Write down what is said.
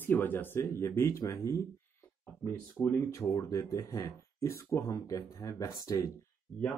इसकी वजह से ये बीच में ही अपनी स्कूलिंग छोड़ देते हैं। इसको हम कहते हैं वेस्टेज या।